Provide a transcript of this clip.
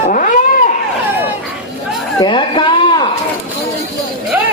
కేక!